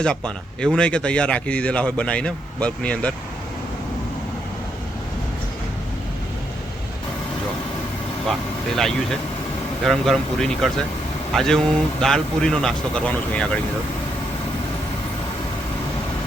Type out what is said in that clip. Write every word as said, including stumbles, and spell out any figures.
જ આપવાના, એવું નહીં કે તૈયાર રાખી દીધેલા હોય બનાવીને બલ્કની અંદર. જો, વાહ, તેલ આવી ગયું છે, ગરમ ગરમ પૂરી નીકળશે. આજે હું દાલ પૂરીનો નાસ્તો કરવાનો છું અહીંયા આગળ મિત્રો.